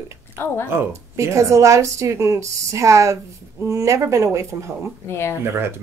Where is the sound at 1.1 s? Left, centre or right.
Right.